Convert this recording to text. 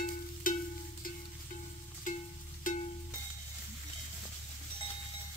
(no speech)